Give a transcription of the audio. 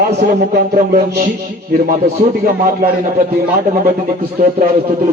దాసుల ముఖాంతరంలోంచి మీరు మాతో సూటిగా మాట్లాడిన ప్రతి మాటను బట్టి నీకు స్తోత్రాలు, స్తుతులు.